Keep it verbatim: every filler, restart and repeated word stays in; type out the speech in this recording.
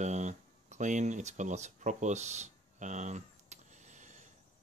Uh, clean. It's got lots of propolis. Um,